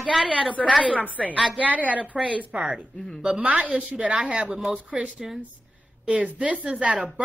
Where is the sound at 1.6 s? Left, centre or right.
Right.